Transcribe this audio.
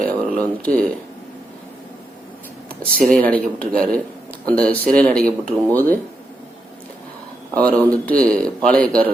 அவர்கள் வந்துட்டு சிறையில் அடைக்கப்பட்டிருக்காரு. அந்த சிறையில் அடைக்கப்பட்டிருக்கும் போது அவரை வந்துட்டு பாளையக்காரர்.